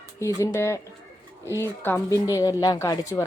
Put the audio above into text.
ഇതിന്റെ ഈ കമ്പിന്റെ ഇതെല്ലാം കടിച്ച്.